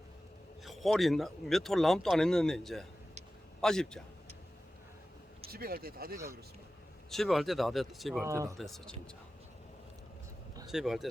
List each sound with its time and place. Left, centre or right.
0.6 s speech: centre
5.5 s speech: right
7.1 s speech: centre
8.3 s speech: centre
8.5 s speech: centre
10.7 s speech: centre